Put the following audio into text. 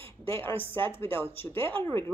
They are sad without you. They are